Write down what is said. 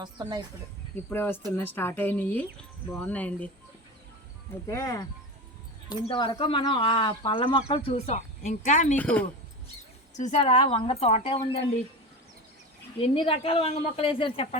వస్తున్నాయి ఇప్పుడు. ఇప్పుడే వస్తున్న, స్టార్ట్ అయినాయి, బాగున్నాయండి. అయితే ఇంతవరకు మనం ఆ పళ్ళ మొక్కలు చూసాం. ఇంకా మీకు చూసారా, వంగ తోటే ఉందండి. ఎన్ని రకాల వంగ మొక్కలు వేసారు చెప్పండి.